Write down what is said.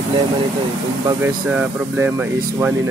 Problema nito eh. Kumbaga sa problema is one in